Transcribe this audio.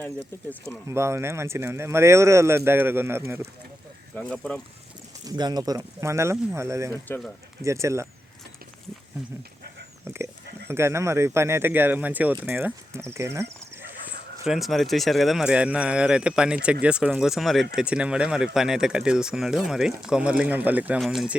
అని చెప్పి తీసుకున్నాం. బాగున్నాయి, మంచిగానే ఉన్నాయి. మరి ఎవరు వాళ్ళ దగ్గర కొన్నారు మీరు? గంగపురం. గంగపురం మండలం వాళ్ళదేమో? జడ్చర్ల. జడ్చర్ల. ఓకే ఓకే అన్న, మరి పని అయితే మంచిగా అవుతున్నాయి కదా? ఓకేనా ఫ్రెండ్స్, మరి చూశారు కదా, మరి అన్న గారు అయితే పని చెక్ చేసుకోవడం కోసం మరి తెచ్చినమ్మడే మరి పని అయితే కట్టి చూసుకున్నాడు. మరి కొమరలింగంపల్లి గ్రామం నుంచి.